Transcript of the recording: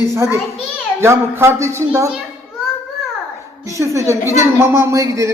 Neyse hadi. Yağmur kardeşin de al. Bir şey söyleyeceğim. Gidelim mama almaya gidelim.